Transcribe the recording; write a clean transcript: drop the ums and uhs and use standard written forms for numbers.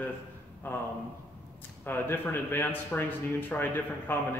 With different advanced springs, and you can try different combinations.